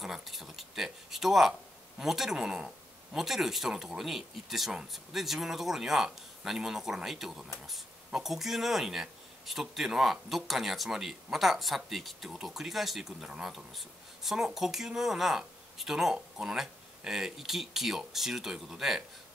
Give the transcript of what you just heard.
くなってきた時って、人はモテるもののモテる人のところに行ってしまうんですよ。で、自分のところには何も残らないってことになります。呼吸のようにね、人っていうのはどっかに集まり、また去っていきってことを繰り返していくんだろうなと思います。その呼吸のような人のこのね、生き気を知るということで。